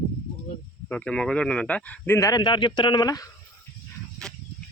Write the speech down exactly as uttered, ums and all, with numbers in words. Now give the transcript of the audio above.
Okay, మగదూడ ఉందంట. దీని ధర ఎంత వరకు చెప్తారన్న మళ్ళీ?